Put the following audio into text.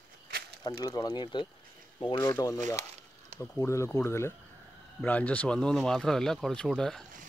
തണ്ടിൽ തുടങ്ങിയിട്ട് മുകളിലോട്ട് വന്നതാണ്. ഇപ്പോൾ കൂടുതൽ കൂടുതൽ ബ്രാഞ്ചസ് വന്നു എന്ന് മാത്രമല്ല, കുറച്ചുകൂടെ.